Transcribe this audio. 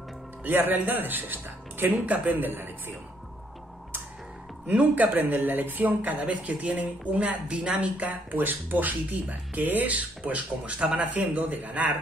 La realidad es esta, que nunca aprenden la lección. Nunca aprenden la lección cada vez que tienen una dinámica pues positiva, que es pues como estaban haciendo de ganar.